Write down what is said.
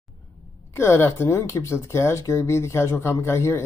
Good afternoon, Keepers of the Cash. Gary B, the Casual Comic Guy here.